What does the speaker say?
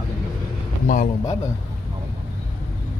Uma lombada? Uma lombada.